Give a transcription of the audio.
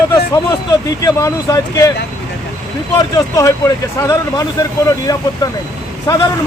সমস্ত দিকে মানুষ আজকে বিপর্যস্ত হয়ে পড়েছে। সাধারণ মানুষের কোনো নিরাপত্তা নেই। সাধারণ।